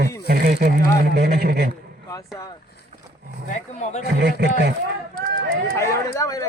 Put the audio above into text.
हलका एक दौड़ना शुरू किया. सुरेख फटका.